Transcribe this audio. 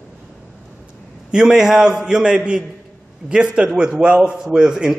You may be gifted with wealth, with